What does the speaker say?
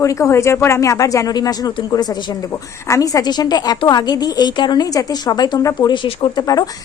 পরীক্ষা হয়ে যাওয়ার পর আমি আবার জানুয়ারি মাসে নতুন করে সাজেশন দেবো। আমি সাজেশনটা এত আগে দিই এই কারণেই যাতে সবাই তোমরা পড়ে শেষ করতে পারো।